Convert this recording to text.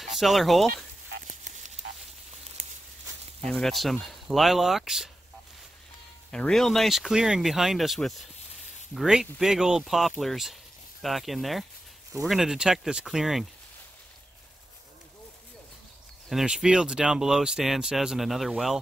Cellar hole. And we got some lilacs and a real nice clearing behind us with great big old poplars back in there. But we're going to detect this clearing. And there's fields down below, Stan says, and another well.